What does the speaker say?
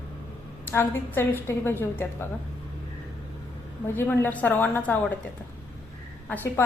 अगदीच चविष्ट ही भजी होत्यात बघा. भजी म्हणल्यावर सर्वांनाच आवडतात. अशी.